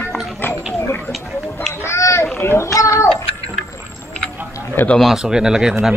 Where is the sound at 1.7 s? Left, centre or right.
Left.